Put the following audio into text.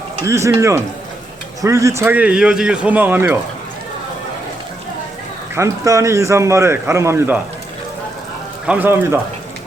20년 줄기차게 이어지길 소망하며 간단히 인사말에 가름합니다. 감사합니다.